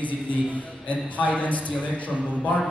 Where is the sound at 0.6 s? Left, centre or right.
Left.